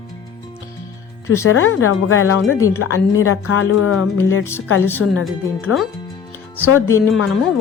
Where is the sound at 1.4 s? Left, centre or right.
Left.